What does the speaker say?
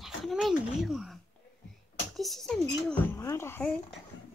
I made a new one. This is a new one, right? I hope.